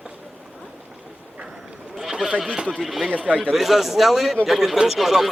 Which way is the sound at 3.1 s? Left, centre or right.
Right.